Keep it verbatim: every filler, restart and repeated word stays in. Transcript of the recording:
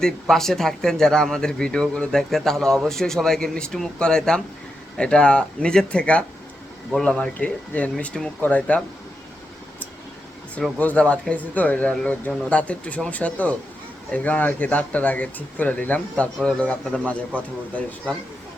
যদি পাশে থাকতেন যারা আমাদের ভিডিওগুলো দেখতেন, তাহলে অবশ্যই সবাইকে মিষ্টি মুখ করাইতাম। এটা নিজের থেকে বললাম আর কি, যে মিষ্টি মুখ করাইতাম। আসলে গোজদা ভাত খাইছি তো, এটার জন্য দাঁতের একটু সমস্যা তো, এই কারণে আর কি দাঁতটার আগে ঠিক করে নিলাম, তারপরে লোক আপনাদের মাঝে কথা বলতে আসলাম।